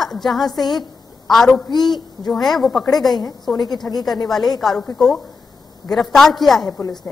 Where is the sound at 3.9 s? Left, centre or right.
Left.